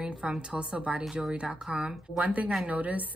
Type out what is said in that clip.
From tulsabodyjewelry.com. One thing I noticed